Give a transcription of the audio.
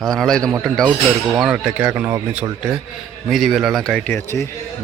அதனால் இது மட்டும் டவுட்டில் இருக்குது, ஓனர்கிட்ட கேட்கணும் அப்படின்னு சொல்லிட்டு மீதி வீலெல்லாம் கழட்டியாச்சு.